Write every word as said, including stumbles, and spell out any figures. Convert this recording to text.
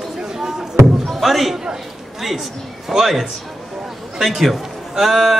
Buddy, please, quiet. Thank you. Uh,